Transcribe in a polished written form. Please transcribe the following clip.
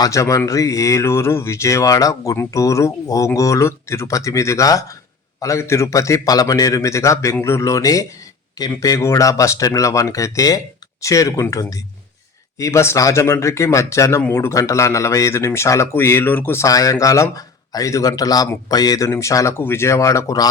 రాజమండ్రి, ఏలూరు, విజయవాడ, గుంటూరు, ఒంగోలు, తిరుపతి మీదుగా, అలాగే తిరుపతి, పలమనేరు మీదుగా బెంగళూరులోని కెంపేగౌడ బస్ టెర్మినల్ 1కి అయితే చేరుకుంటుంది. ఈ బస్ రాజమండ్రికి మధ్యాహ్నం 3 గంటల 45 నిమిషాలకు, ఏలూరుకు సాయంకాలం 5 గంటల 35 నిమిషాలకు, విజయవాడకు.